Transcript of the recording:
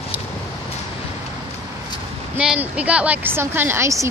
And then we got like some kind of icy